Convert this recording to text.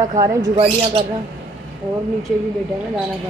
खा रहे हैं, जुगालियाँ कर रहे हैं और नीचे भी बैठे हुए दाना खा।